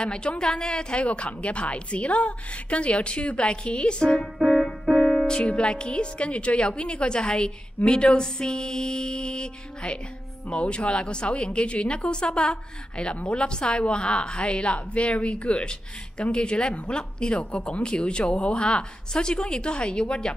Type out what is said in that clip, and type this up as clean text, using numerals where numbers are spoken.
係咪中間呢？睇個琴嘅牌子啦，跟住有 two black keys，two black keys，跟住最右邊呢個就係 middle C，係冇錯啦。個手型記住 knuckles up 啊，係啦，唔好凹晒喎嚇，係啦，very good。咁記住咧，唔好凹呢度個拱橋要做好嚇，手指公亦都係要屈入。